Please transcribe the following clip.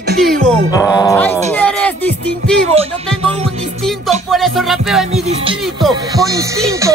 Ay, si eres distintivo, yo tengo un distinto, por eso rapeo en mi distrito, con instinto.